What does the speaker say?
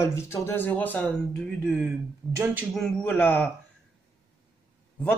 Victoire 2-0, c'est un début de John Chibumbu à la.